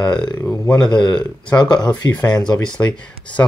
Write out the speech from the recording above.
One of the so I've got a few fans, obviously.